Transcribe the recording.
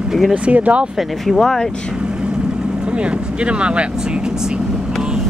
You're going to see a dolphin if you watch. Come here. Get in my lap so you can see.